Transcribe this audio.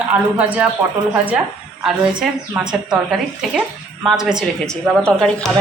আলু ভাজা, পটল ভাজা, আর রয়েছে মাছের তরকারি থেকে মাছ বেছে রেখেছি। বাবা তরকারি খাবে।